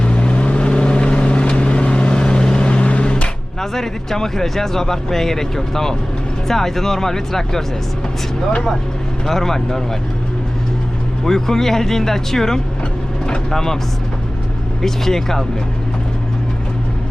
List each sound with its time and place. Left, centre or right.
0.0 s vehicle: left
3.6 s speech: centre
9.2 s speech: centre
11.3 s speech: centre
14.8 s speech: centre